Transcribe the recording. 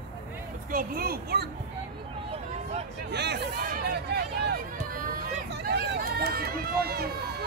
Let's go, Blue. Work. Yes.